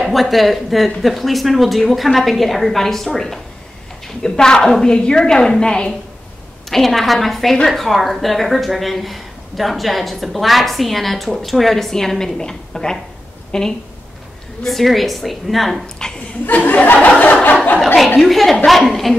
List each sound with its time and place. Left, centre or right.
0.0 s a woman's voice: centre
6.7 s a woman's voice: centre
14.6 s a woman's voice: centre
16.0 s speech: centre
16.4 s chuckle: left
18.2 s a woman's voice: centre